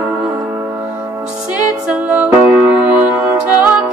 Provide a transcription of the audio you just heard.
Who sits alone talking.